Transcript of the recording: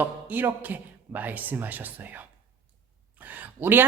이렇게 말씀하셨어요. 우리